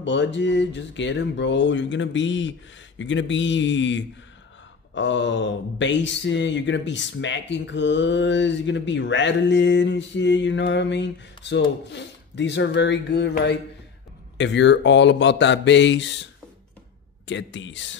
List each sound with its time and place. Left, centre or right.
0.0 s speech: left
17.3 s speech: left